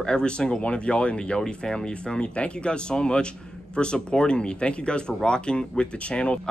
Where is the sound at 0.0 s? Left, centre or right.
Centre.